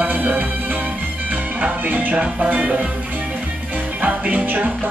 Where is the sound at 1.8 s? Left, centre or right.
Right.